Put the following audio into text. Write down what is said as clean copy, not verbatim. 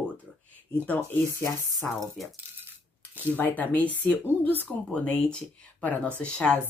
Outro. Então, esse é a sálvia, que vai também ser um dos componentes para nosso chá.